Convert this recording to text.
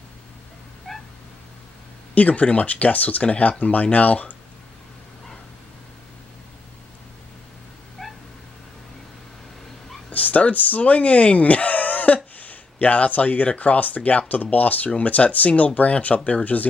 You can pretty much guess what's going to happen by now. Start swinging! Yeah, that's how you get across the gap to the boss room. It's that single branch up there, which is the